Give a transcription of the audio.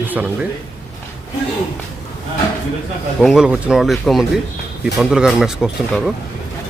చూస్తానండి. ఒంగోలుకు వచ్చిన వాళ్ళు ఎక్కువ మంది ఈ పంతులు గారి మెస్కి వస్తుంటారు.